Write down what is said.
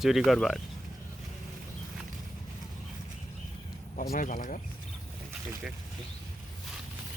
চুরি করবার। পাওনাই ভালো গাছ। দেখছি।